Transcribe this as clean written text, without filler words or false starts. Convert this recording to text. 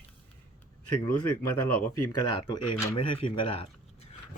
ถึงรู้สึกมาตลอดว่าฟิล์มกระดาษตัวเองมันไม่ใช่ฟิล์มกระดาษ